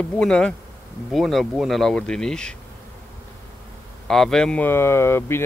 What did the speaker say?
Bună, bună, bună la Urdiniș. Avem, bine.